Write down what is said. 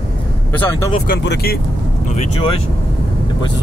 Pessoal, então vou ficando por aqui no vídeo de hoje. Depois vocês